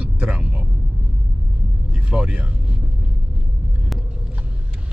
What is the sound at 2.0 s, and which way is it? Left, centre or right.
Vehicle, right.